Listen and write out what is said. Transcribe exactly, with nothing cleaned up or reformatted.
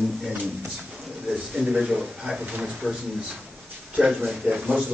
In this individual high-performance person's judgment that most of